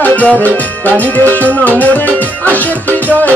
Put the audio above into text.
যারে গান গে শোনাও মোরে আশেক হৃদয়।